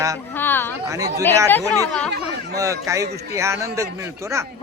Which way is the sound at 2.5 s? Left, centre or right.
Centre.